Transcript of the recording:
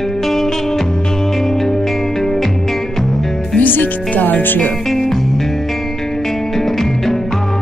Müzik Dağarcığı.